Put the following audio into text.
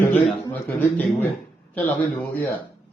จริงเหรอ มันคือเรื่องจริงเว้ยแค่เราไม่รู้เอี้ย